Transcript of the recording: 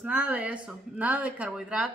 Nada de eso, nada de carbohidratos.